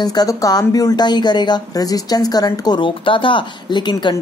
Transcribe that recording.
का तो काम भी उल्टा ही करेगा। रेजिस्टेंस करंट को रोकता था लेकिन।